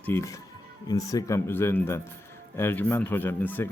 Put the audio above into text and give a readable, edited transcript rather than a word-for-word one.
değil, Instagram üzerinden Ercüment Hocam Instagram.